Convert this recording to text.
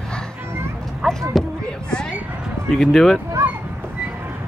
I can do this. You can do it?